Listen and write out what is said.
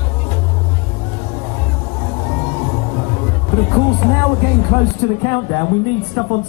But of course, now we're getting close to the countdown. We need stuff on.